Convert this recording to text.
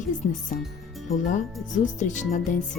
Бізнесом була зустріч на День.